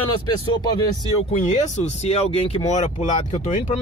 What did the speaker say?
As pessoas pra ver se eu conheço, se é alguém que mora pro lado que eu tô indo, pra